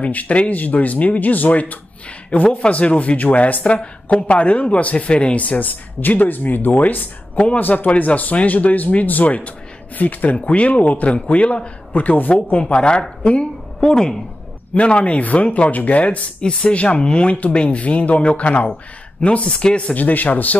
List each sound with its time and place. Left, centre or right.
0.0 s speech: left
3.6 s speech: left
10.4 s speech: left
11.9 s speech: left
13.2 s a sound: left
13.8 s speech: centre
14.8 s speech: left
17.0 s speech: left
19.9 s speech: left